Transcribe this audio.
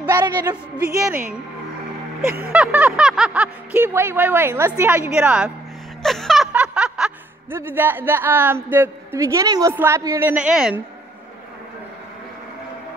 Better than the beginning. Keep, wait, wait, wait. Let's see how you get off. The beginning was sloppier than the end.